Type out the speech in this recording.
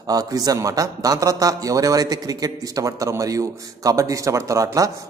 Quiz అనమాట. దాని తర్వాత ఎవరెవరైతే క్రికెట్ ఇష్టపడతారో మరియు కబడ్డీ ఇష్టపడతారో అట్లా.